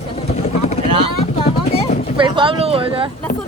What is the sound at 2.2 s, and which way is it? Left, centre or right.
Speech, centre.